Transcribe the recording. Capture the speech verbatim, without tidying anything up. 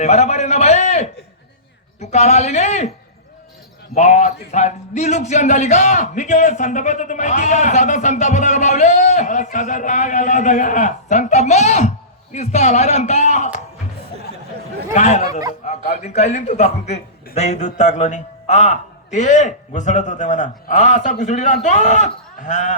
बरोबर आहे ना बाई? तू काल आली नाही बा, ती साधी नुकसान झाली का? मी केवळ संतापात होतो माहिती का? हा, साधा संताप होता का बावले? मला साधा राग आला होता का? संताप मग निस्ता आलाय रांता. काय आला होता? हा, काल दिन काय लिहितो होतो आपण ते? दही दूध टाकलो नाही. हा ते. घुसळत होते म्हणा. हा, असा घुसडी राहतो. हा.